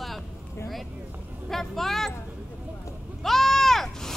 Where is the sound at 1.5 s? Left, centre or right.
Centre.